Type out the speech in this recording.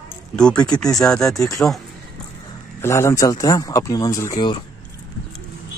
धूप भी कितनी ज्यादा है देख लो। फिलहाल हम चलते हैं अपनी मंजिल की ओर।